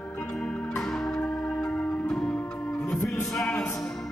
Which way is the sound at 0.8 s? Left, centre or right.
Centre.